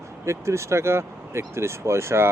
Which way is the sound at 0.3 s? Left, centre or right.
Right.